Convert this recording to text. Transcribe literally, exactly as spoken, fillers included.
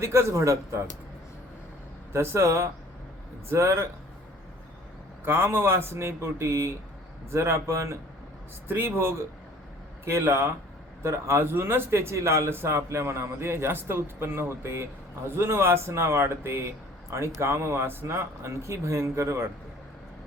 अधिकच भडकतात. तसं जर कामवासनेपोटी जर आपण स्त्रीभोग केला तर अजूनच त्याची लालसा आपल्या मनामध्ये जास्त उत्पन्न होते, अजून वासना वाढते आणि कामवासना आणखी भयंकर वाढते.